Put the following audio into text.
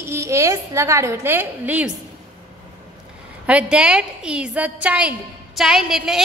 ES લગાડ્યો એટલે leaves. હવે that is a child. Child એટલે.